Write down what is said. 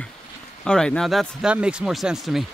All right, now that makes more sense to me.